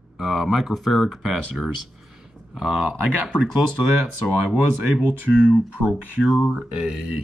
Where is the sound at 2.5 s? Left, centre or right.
Centre.